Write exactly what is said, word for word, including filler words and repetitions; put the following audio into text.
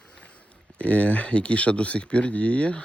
Е, який ще до сих пір діє.